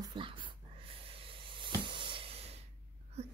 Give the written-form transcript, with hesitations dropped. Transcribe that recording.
Love.